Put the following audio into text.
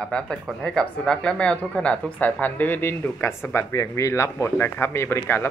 อาบน้ำตัดขนให้กับสุนัขและแมวทุกขนาดทุกสายพันธุ์ดื้อดิ้นดุกัดสะบัดเหวี่ยงวีนรับหมดนะครับ มีบริการรับ